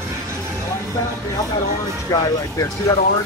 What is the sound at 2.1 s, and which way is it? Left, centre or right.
Speech, left.